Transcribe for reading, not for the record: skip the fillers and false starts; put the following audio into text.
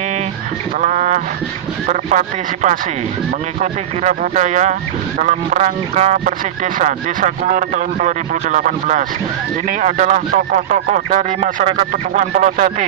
Telah berpartisipasi mengikuti Kirab Budaya dalam rangka bersih desa Desa Kulur tahun 2018. Ini adalah tokoh-tokoh dari masyarakat Pedukuhan Pulodadi.